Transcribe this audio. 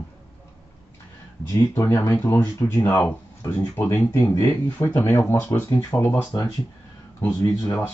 de torneamento longitudinal, para a gente poder entender, e foi também algumas coisas que a gente falou bastante nos vídeos